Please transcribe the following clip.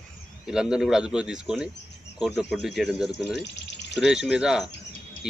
వీళ్ళందరినీ కూడా అదుపులో తీసుకొని కోర్టులో ప్రొడ్యూస్ చేయడం జరుగుతున్నది. సురేష్ మీద.